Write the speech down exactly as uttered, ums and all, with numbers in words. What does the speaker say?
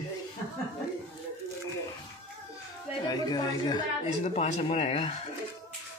आएगा आएगा, इसमें तो पाँच नंबर आएगा।